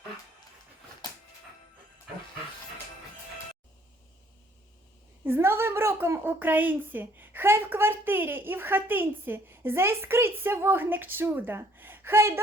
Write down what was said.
З Новим роком, українці! Хай в квартирі і в хатинці заіскриться вогник чуда. Хай